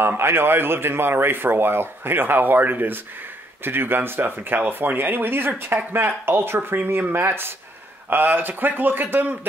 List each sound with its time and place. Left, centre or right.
0.2 s speech: right